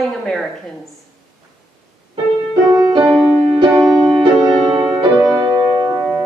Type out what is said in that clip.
Americans.